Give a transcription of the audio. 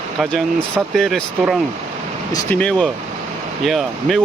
Kajang Sate Restoran Istimewa. Ya, mewah.